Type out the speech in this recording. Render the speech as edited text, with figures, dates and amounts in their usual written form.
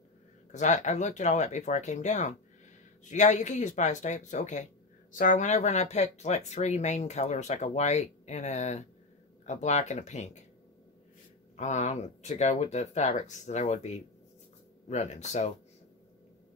Because I looked at all that before I came down. So, yeah, you can use bias tape. It's okay. So I went over and I picked like three main colors, like a white and a black and a pink, to go with the fabrics that I would be running. So.